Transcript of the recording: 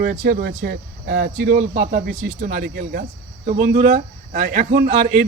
রয়েছে চিরল পাতা বিশিষ্ট নারিকেল গাছ। তো বন্ধুরা, এখন আর এই